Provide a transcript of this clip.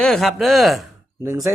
อครับเด้อ นึ่งใส่